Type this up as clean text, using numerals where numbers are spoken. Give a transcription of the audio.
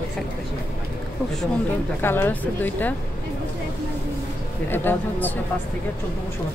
থাকবে। খুব সুন্দর কালার আছে দুইটা। এটা হচ্ছে 5 থেকে 14 বছর।